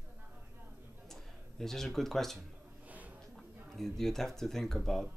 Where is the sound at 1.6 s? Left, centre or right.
Centre.